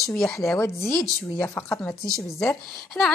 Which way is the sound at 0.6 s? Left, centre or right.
Left.